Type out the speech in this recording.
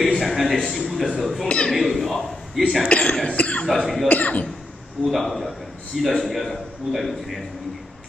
以想象在西部的时候，中国没有窑，也想象一下，西到前脚掌，乌到后脚跟，西到前脚掌，乌到右前脚掌一点。